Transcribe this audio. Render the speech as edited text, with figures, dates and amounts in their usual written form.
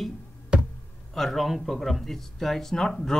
a wrong program. It's not